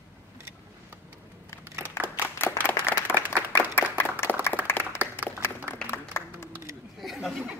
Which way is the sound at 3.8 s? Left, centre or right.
Left.